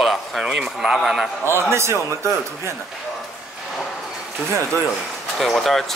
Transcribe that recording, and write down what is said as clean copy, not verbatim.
的，很容易很麻烦的。哦，那些我们都有图片的，图片也都有的。对，我待会儿。